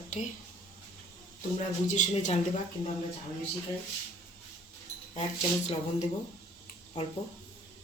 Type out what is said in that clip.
তোমরা বুঝে শুনে ঝাল দেবা, কিন্তু আমরা ঝাল বেশি খাই। 1 চামচ লবণ দেবো অল্প।